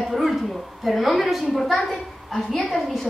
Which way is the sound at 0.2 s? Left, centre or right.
Centre.